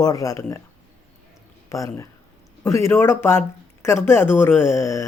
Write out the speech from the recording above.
போடுறாருங்க. பாருங்கள், உயிரோடு பார்க்கறது அது ஒரு.